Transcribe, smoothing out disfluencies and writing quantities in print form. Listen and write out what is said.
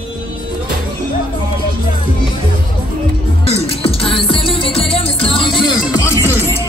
1, 2, 1, 2.